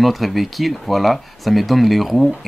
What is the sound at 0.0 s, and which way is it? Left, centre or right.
Speech, centre.